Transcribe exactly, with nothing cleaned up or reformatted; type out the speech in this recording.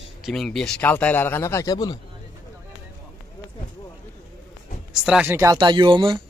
ikki ming besh. Kaltaklari qanaqa aka buni? Страшный kaltagi yo'qmi?